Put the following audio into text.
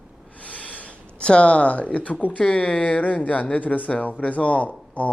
자, 이 두 꼭지를 이제 안내 드렸어요. 그래서